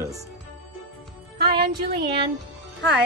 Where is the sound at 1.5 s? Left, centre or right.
Right.